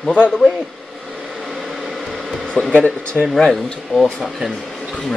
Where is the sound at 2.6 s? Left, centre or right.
Left.